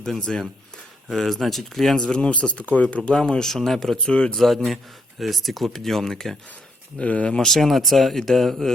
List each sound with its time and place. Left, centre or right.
0.1 s speech: centre
2.1 s speech: left
3.1 s speech: centre
4.1 s speech: centre
4.4 s speech: centre
7.0 s speech: left
7.3 s speech: centre